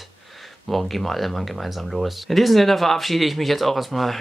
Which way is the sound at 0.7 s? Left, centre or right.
Centre.